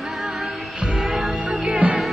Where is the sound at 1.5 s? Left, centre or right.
Centre.